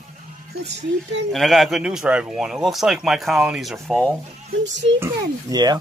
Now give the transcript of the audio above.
Who's sleeping? And I got good news for everyone. It looks like my colonies are full. I'm sleeping. Yeah.